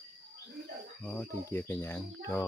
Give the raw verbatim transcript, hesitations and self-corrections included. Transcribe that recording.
Đó, trên kia cây nhãn. Trời.